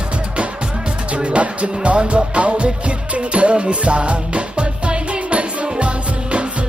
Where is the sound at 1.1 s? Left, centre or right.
Right.